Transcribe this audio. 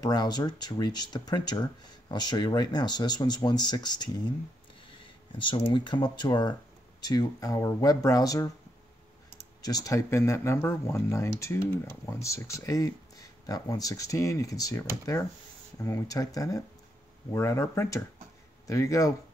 Browser to reach the printer. I'll show you right now. So this one's 116. And so when we come up to our web browser, just type in that number, 192.168.116. You can see it right there. And when we type that in, we're at our printer. There you go.